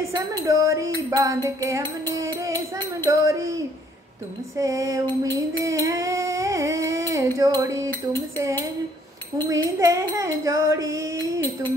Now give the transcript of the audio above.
रेशम डोरी बांध के हमने रेशम डोरी, तुमसे उम्मीदें हैं जोड़ी, तुमसे उम्मीदें हैं जोड़ी, तुम।